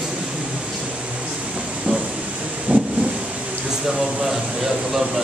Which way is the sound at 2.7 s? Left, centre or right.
Right.